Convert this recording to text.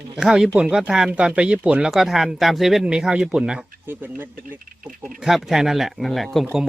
ข้าวญี่ปุ่นก็ทานตอนไปญี่ปุ่นแล้วก็ทานตามเซเว่นมีข้าวญี่ปุ่นนะ ครับที่เป็นเม็ดเล็กๆกลมๆ ครับใช่นั่นแหละนั่นแหละกลมๆ